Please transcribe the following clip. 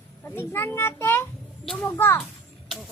Patignan nga, te. Dumugo.